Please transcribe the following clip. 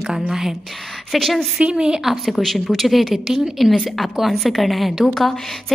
निकालना है। Section C में आपसे क्वेश्चन पूछे गए थे 3, इनमें से आपको आंसर करना है 2 का।